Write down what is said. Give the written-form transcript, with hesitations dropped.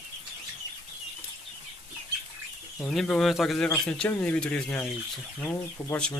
Ну, ніби вони так зараз нічим не відрізняються. Ну, побачимо.